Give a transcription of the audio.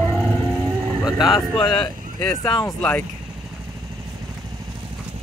But that's what it sounds like.